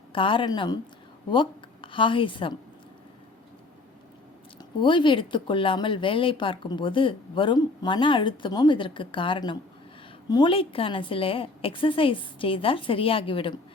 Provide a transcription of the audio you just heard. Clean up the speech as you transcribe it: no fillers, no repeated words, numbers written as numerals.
காரணம் ஒர்க் ஹாஹிசம். ஓய்வு எடுத்துக்கொள்ளாமல் வேலை பார்க்கும்போது வரும் மன அழுத்தமும் இதற்கு காரணம். மூளைக்கான சில எக்ஸசைஸ் செய்தால் சரியாகிவிடும்.